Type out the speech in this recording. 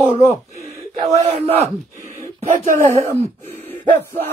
Ke wena Bethlehem.